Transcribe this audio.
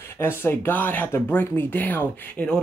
and say, God had to break me down in order